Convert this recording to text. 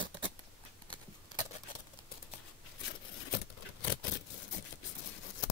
(no speech)